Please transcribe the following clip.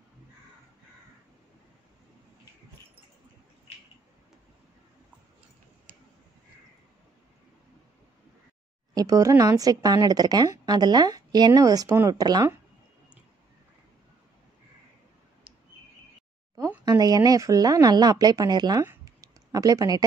இப்போ ஒரு nonstick pan எடுத்திருக்கேன். அதில் எண்ணெய் ஒரு ஸ்பூன் விட்டுறலாம். இப்போது அந்த எண்ணெயை ஃபுல்லாக நல்லா அப்ளை பண்ணிடலாம். அப்ளை பண்ணிவிட்டு.